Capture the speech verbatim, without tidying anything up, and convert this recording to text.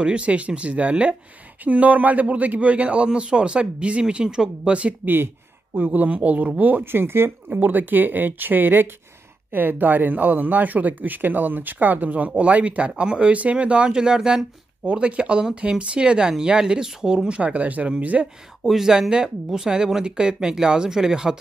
Soruyu seçtim sizlerle. Şimdi normalde buradaki bölgenin alanını sorsa bizim için çok basit bir uygulama olur bu. Çünkü buradaki çeyrek dairenin alanından şuradaki üçgenin alanını çıkardığım zaman olay biter. Ama Ö S Y M daha öncelerden oradaki alanı temsil eden yerleri sormuş arkadaşlarım bize. O yüzden de bu senede buna dikkat etmek lazım. Şöyle bir hatır